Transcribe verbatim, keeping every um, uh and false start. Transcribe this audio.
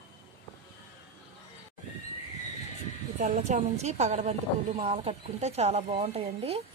ఈ తెల్ల చామంతి పగడబంతి పూలు మాల కట్టుకుంటే చాలా బాగుంటాయండి.